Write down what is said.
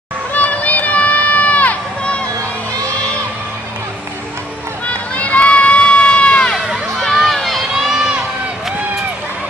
Come on, Alina! Come on, Alina! Let's go, Alina!